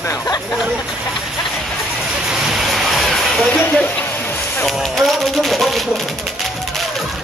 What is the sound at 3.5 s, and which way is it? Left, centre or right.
Speech, left.